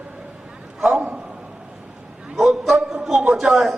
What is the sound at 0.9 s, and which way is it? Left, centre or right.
Speech, right.